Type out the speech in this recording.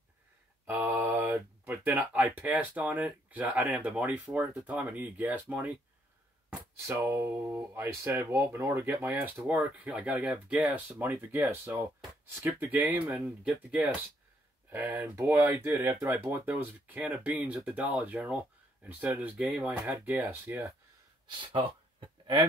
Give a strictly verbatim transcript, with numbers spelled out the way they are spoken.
Uh, but then I, I passed on it 'cause I, I didn't have the money for it at the time. I needed gas money. So I said, well, in order to get my ass to work, I gotta have gas, money for gas. So skip the game and get the gas. And boy, I did. After I bought those can of beans at the Dollar General, instead of this game, I had gas. Yeah. So, and.